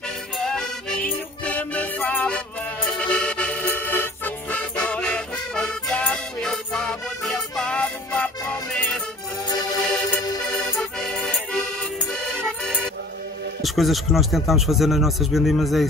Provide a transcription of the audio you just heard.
As coisas que nós tentamos fazer nas nossas vendimas é.